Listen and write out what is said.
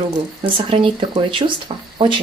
Другу, но сохранить такое чувство очень.